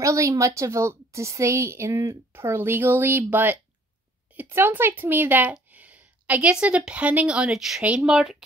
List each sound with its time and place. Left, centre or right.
0.0 s a woman's voice: right; by 8.5 s centre